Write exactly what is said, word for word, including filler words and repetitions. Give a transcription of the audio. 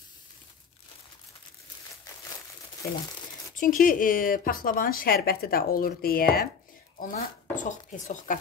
Belə. Çünki e, paxlavanın şərbəti də olur deyə ona çox pesox.